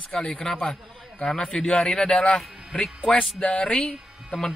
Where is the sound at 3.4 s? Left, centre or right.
Left.